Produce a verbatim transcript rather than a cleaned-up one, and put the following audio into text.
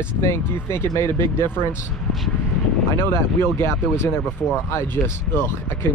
Think, do you think it made a big difference? I know that wheel gap that was in there before, I just, ugh, I couldn't.